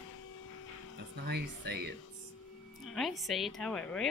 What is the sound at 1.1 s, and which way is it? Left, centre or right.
Speech, right.